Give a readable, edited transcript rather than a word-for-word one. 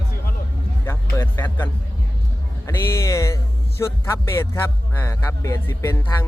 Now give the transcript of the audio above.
เดี๋ยวเปิดแฟลชก่อน อันนี้ ชุดคับเบสครับคับเบสสิเป็นทาง